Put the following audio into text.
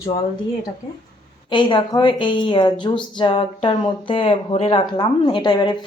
জল দিয়ে এটাকে এই দেখো এই জুস জাগটার মধ্যে ভরে রাখলাম। এটা এবারে।